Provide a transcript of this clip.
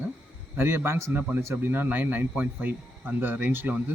நிறைய பேங்க்ஸ் என்ன பண்ணுச்சு அப்படின்னா 9, 9.5 அந்த ரேஞ்சில் வந்து.